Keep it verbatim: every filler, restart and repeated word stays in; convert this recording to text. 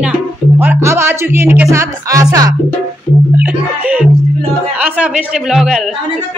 और अब आ चुकी है इनके साथ आशा, आशा बेस्ट ब्लॉगर।